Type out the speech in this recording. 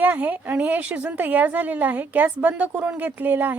आहे आणि हे शिजून तयार झालेलं आहे. गॅस बंद करून घेतलेला आहे.